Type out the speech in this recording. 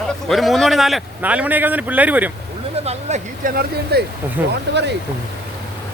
ഒരു 3 മണി 4 മണിയൊക്കെ ആകുമ്പോൾ പിള്ളേർ വരും. ഉള്ളില് നല്ല ഹീറ്റ് എനർജി ഉണ്ട്. Don't worry.